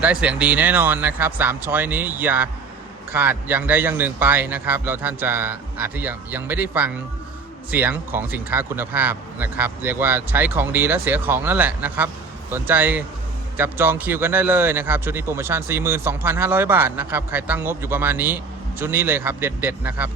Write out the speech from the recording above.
ได้เสียงดีแน่นอนนะครับ3 choice นี้อย่า ขาดอย่างใดอย่างหนึ่งไปนะครับแล้วท่านจะอาจที่ยังไม่ได้ฟัง เสียงของสินค้าคุณภาพนะครับ เรียกว่าใช้ของดีและเสียของนั่นแหละนะครับ สนใจ จับจองคิวกันได้เลยนะครับ ชุดนี้โปรโมชั่น 42,500 บาทนะครับ ใครตั้งงบอยู่ประมาณนี้ ชุดนี้เลยครับ เด็ดๆนะครับ